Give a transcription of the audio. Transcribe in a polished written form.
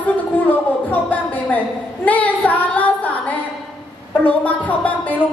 စုတစ်ခုလုံးကို ထောက်ပံ့ပေးမယ်။ နေ့စားလစာနဲ့ ဘယ်လိုမှ ထောက်ပံ့ပေးလို့